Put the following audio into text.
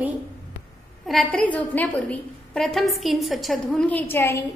रात्री झोपण्यापूर्वी प्रथम स्किन स्वच्छ धुवून घ्यायची आहे.